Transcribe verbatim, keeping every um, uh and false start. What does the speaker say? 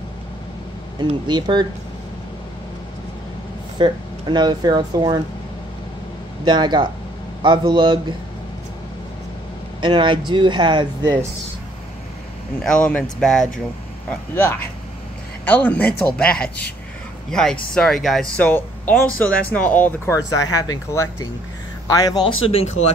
And Leopard. Fer another Ferrothorn. Then I got Avalugg. And then I do have this, an Element Badge. Uh, ah, Elemental Badge. Yikes, sorry guys. So, also, that's not all the cards that I have been collecting. I have also been collecting.